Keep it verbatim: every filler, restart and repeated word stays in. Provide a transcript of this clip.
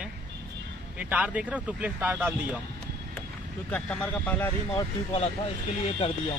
ये टायर देख रहे हो, ट्यूबलेस टायर डाल दिया हूँ क्योंकि कस्टमर का पहला रिम और ट्यूब वाला था, इसके लिए कर दिया हूँ।